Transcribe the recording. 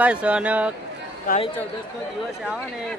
છે અને કાળી ચૌદસનો દિવસ આવે ને.